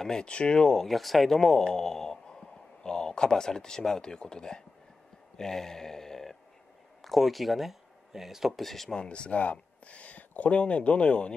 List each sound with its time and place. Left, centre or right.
0.0 s speech: centre
0.8 s speech: centre
5.4 s a sound: centre
7.0 s speech: centre
8.9 s speech: centre